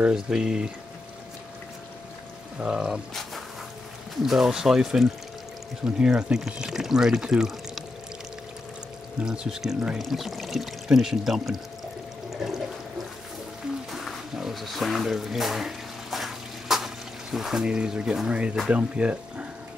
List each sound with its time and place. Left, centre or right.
0.0 s speech: centre
2.6 s speech: centre
4.2 s speech: centre
9.2 s speech: centre
12.3 s toilet flush: centre
13.9 s a sound: centre
18.7 s speech: centre